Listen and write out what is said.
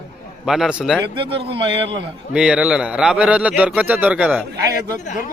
బాగా నడుస్తుందా? ఎద్దే దొరుకుతుంది మా ఏర్లోన. మీ ఎర్రలోనా? రాబోయే రోజుల్లో దొరకొచ్చా దొరకదా? దొరుకు.